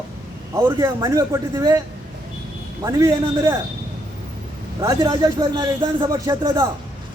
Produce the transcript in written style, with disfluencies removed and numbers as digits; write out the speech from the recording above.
ಅವ್ರಿಗೆ ಮನವಿ ಕೊಟ್ಟಿದ್ದೀವಿ. ಮನವಿ ಏನಂದರೆ, ರಾಜರಾಜೇಶ್ವರಿ ನಗರ ವಿಧಾನಸಭಾ ಕ್ಷೇತ್ರದ.